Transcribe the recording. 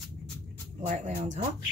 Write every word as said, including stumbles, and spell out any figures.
Lightly on top.